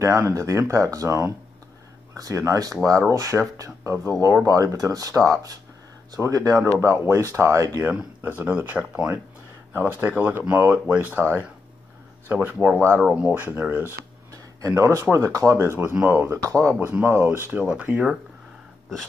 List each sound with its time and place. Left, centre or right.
0.0 s speech: right
4.5 s speech: right
6.7 s speech: right
8.2 s speech: right
9.8 s speech: right
13.0 s speech: centre
13.3 s speech: right
14.3 s a sound: right
14.8 s speech: right
16.4 s speech: right
16.8 s speech: right
17.5 s speech: centre